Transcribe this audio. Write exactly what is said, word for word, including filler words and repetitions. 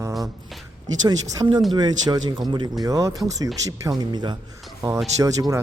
이천이십삼 년도에 지어진 건물이고요. 평수 육십 평입니다. 어, 지어지고